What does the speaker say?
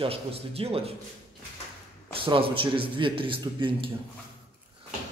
Если делать, сразу через 2-3 ступеньки.